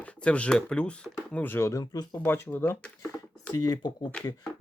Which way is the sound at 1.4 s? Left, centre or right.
Left.